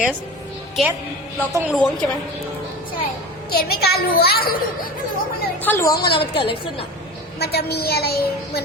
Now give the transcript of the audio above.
สเกตเราต้องล้วงใช่ไหม ใช่ เกดไม่กล้าล้วงล้วงมาเลย ถ้าล้วงมันเกิดอะไรขึ้นอ่ะ มันจะมีอะไรเหมือน